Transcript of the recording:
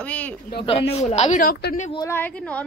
अभी डॉक्टर ने बोला है कि नॉर्मल।